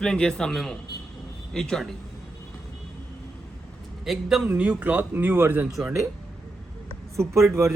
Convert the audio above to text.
Explain చేస్తాం మేము. ఇది చూడండి, ఎక్దమ్ new cloth, new version చూడండి, super hit version.